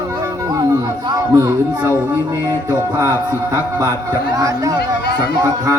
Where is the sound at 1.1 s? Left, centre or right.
Right.